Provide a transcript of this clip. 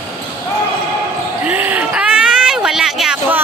Ay, wala gyapon.